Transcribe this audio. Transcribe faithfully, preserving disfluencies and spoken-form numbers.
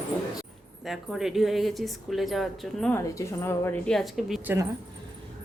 দেখো, রেডি হয়ে গেছি স্কুলে যাওয়ার জন্য। আর এই যে সোনা বাবা রেডি। আজকে বিচ্ছে না।